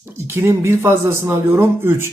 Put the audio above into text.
2'nin bir fazlasını alıyorum 3.